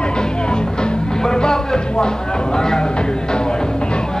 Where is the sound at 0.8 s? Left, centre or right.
Left.